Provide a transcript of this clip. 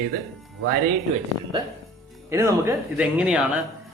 ചെയ്ത് വരയിട്ട് വെച്ചിട്ടുണ്ട്. ഇനി നമുക്ക് ഇതെങ്ങനെയാണ്